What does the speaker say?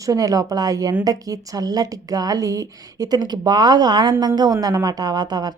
కూర్చునే లోపల ఆ ఎండకి చల్లటి గాలి ఇతనికి బాగా ఆనందంగా ఉందన్నమాట ఆ వాతావరణం.